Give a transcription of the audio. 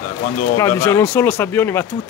Quando no, dicevo non solo Sabbioni, ma tutti.